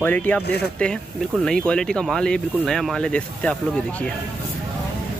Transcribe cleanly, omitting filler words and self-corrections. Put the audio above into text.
Quality आप देख सकते हैं, बिल्कुल नई क्वालिटी का माल है, बिल्कुल नया माल है, देख सकते हैं आप लोग। ये देखिए।